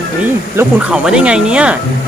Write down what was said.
เฮ้ยแล้วคุณเขามาได้ไงเนี่ย